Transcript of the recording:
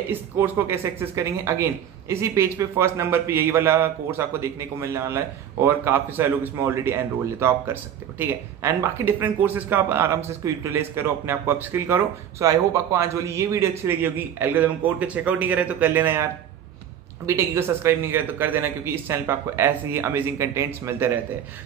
इस कोर्स को कैसे एक्सेस करेंगे, अगेन इसी पेज पे फर्स्ट नंबर पे यही वाला कोर्स आपको देखने को मिलने वाला है और काफी सारे लोग इसमें ऑलरेडी एनरोल है, तो आप कर सकते हो, ठीक है। एंड बाकी डिफरेंट कोर्सेज का आप आराम से इसको यूटिलाइज करो, अपने आप को अपस्किल करो। सो I hope आपको आज वाली ये वीडियो अच्छी लगी होगी। एल्गोरिथम कोड के चेकआउट नहीं करे तो कर लेना यार, बीटेकी को सब्सक्राइब नहीं करे तो कर देना, क्योंकि इस चैनल पर आपको ऐसे ही अमेजिंग कंटेंट्स मिलते रहते हैं।